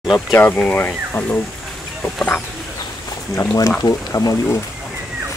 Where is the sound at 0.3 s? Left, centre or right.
Left.